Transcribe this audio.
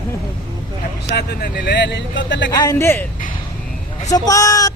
Kabisado na nila yan. Ikaw talaga. Ah, hindi. Supot!